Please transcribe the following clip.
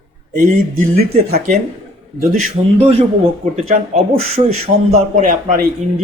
এই দিল্লিতে থাকেন, যদি সৌন্দর্য উপভোগ করতে চান, অবশ্যই সন্ধ্যার পরে আপনার এই ইন্ডিয়া।